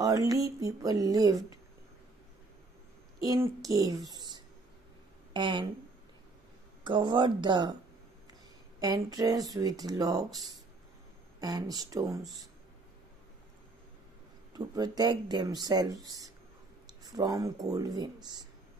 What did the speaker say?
Early people lived in caves and covered the entrance with logs and stones to protect themselves from cold winds.